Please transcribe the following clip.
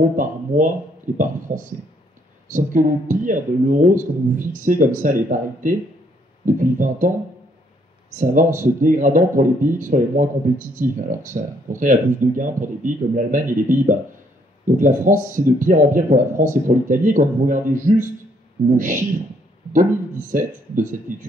Par mois et par Français. Sauf que le pire de l'euro, c'est quand vous fixez comme ça les parités, depuis 20 ans, ça va en se dégradant pour les pays qui sont les moins compétitifs, alors que ça, au contraire, il y a plus de gains pour des pays comme l'Allemagne et les Pays-Bas. Donc la France, c'est de pire en pire pour la France et pour l'Italie. Et quand vous regardez juste le chiffre 2017 de cette étude,